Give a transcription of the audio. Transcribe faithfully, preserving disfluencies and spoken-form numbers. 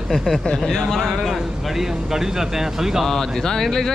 ये हमारा गाड़ी, हम गाड़ी भी चलाते हैं, सभी काम। हाँ जी, സാധനം.